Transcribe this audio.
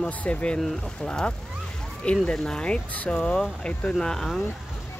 Almost 7 o'clock in the night. So, ito na ang